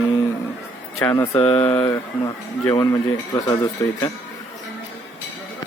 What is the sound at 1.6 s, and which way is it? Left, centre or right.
Speech, centre.